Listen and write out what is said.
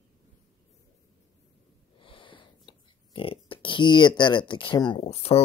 The kid that the camera will focus.